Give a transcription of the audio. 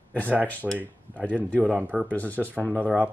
It's actually, I didn't do it on purpose. It's just from another